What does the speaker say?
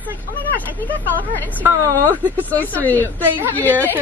Like, oh my gosh, I think I follow her on Instagram. Oh, they're so sweet. Thank you.